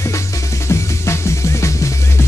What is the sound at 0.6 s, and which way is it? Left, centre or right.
Music, left.